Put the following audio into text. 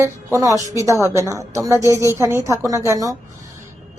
কোনো অসুবিধা হবে না। তোমরা যে যেখানেই থাকো না কেন।